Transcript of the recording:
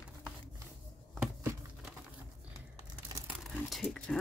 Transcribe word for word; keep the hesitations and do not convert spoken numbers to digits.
And take that.